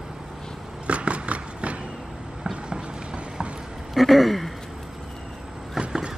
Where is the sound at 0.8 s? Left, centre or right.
Right.